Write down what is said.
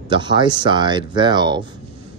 The high side valve.